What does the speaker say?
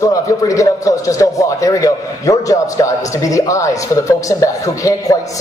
Going on? Feel free to get up close, just don't block. There we go. Your job, Scott, is to be the eyes for the folks in back who can't quite see.